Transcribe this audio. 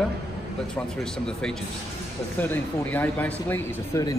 Let's run through some of the features. So 1340A basically is a 13